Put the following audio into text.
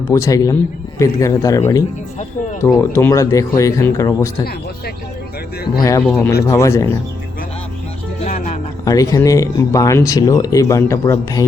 পৌঁছাই গেলাম বেতগাড়া তারাবাড়ি। তো তোমরা দেখো এখানকার অবস্থা ভয়াবহ, মানে ভাবা যায় না। আর এখানে বান ছিল, এই বানটা পুরো ভেঙে।